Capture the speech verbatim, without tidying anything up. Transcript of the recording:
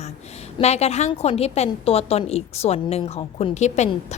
ๆ แม้กระทั่งคนที่เป็นตัวตนอีกส่วนหนึ่งของคุณที่เป็น